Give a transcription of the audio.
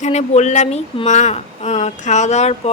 এখানে বললামই মা খাওয়া দাওয়ার পর।